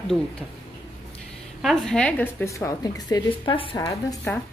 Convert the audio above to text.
Adulta. As regas, pessoal, tem que ser espaçadas, tá?